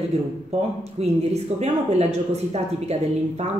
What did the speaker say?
Di gruppo, quindi riscopriamo quella giocosità tipica dell'infanzia.